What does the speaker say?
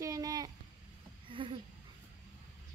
しいね。